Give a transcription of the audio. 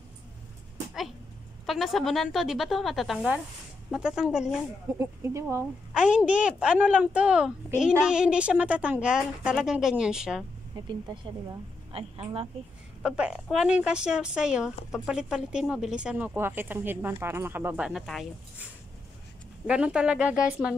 Ay, pag nasabunan to, di ba to matatanggal? Matatanggal yan. Hindi, wow. Ay, hindi. Ano lang to. Pinta. Hindi siya matatanggal. Talagang ganyan siya. May pinta siya, di ba? Ay, ang laki. Kung ano yung kasya sa'yo, pagpalit-palitin mo, bilisan mo, kuha kitang headband para makababa na tayo. Ganun talaga, guys.